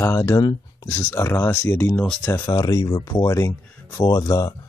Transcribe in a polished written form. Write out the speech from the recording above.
Adan. This is Ras Yadinos Tefari reporting for the